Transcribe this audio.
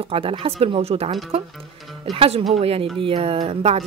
يقعد على حسب الموجود عندكم. الحجم هو يعني اللي من بعد.